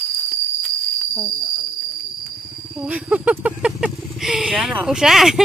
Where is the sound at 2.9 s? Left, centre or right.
Centre.